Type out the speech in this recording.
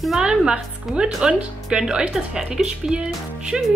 Mal. Macht's gut und gönnt euch das fertige Spiel. Tschüss!